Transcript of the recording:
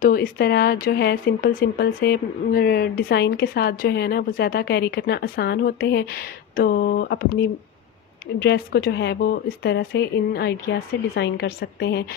तो इस तरह जो है सिंपल सिंपल से डिज़ाइन के साथ जो है ना वो ज़्यादा कैरी करना आसान होते हैं। तो आप अपनी ड्रेस को जो है वो इस तरह से इन आइडियाज़ से डिज़ाइन कर सकते हैं।